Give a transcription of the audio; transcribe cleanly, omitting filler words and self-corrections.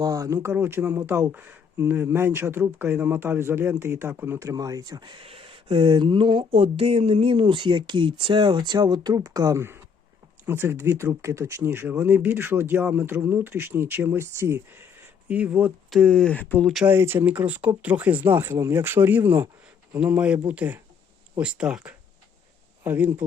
Ну, коротше, намотав, менша трубка і намотав ізоленти, і так воно тримається. Ну, один мінус який, це оця от трубка, оцих дві трубки точніше, вони більшого діаметру внутрішні, чим ось ці. І от, виходить, мікроскоп трохи з нахилом. Якщо рівно, воно має бути ось так. А він,